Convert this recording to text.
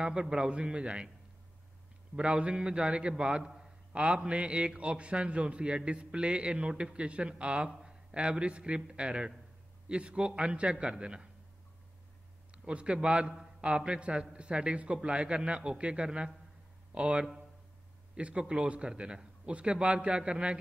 यहाँ पर ब्राउजिंग में जाएं। ब्राउजिंग में जाने के बाद आपने एक ऑप्शन जो सी है display a notification of every script error, इसको अनचेक कर देना। उसके बाद आपने सेटिंग्स को अप्लाई करना है, ओके करना है और इसको क्लोज कर देना है। उसके बाद क्या करना है।